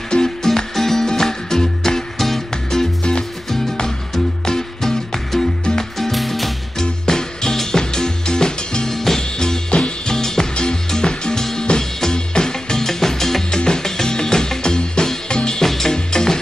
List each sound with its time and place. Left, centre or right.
0.1 s music: centre
6.8 s music: centre
13.5 s music: centre
15.6 s music: centre